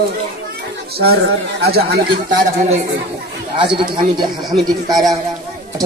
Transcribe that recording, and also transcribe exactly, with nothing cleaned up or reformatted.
Sir आज हामी तारा हुँदै आजदेखि हामी हामीदेखि तारा।